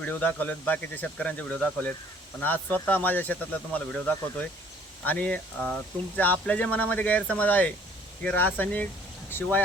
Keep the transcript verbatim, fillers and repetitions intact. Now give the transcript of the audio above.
Video दाखवलेत, बाकीच्या शेतकऱ्यांचे व्हिडिओ दाखवलेत, पण आज स्वतः माझ्या शेतातला तुम्हाला व्हिडिओ दाखवतोय. आणि अं, तुमच्या आपल्या जे मनामध्ये गैरसमज आहे की रासायनिक शिवाय.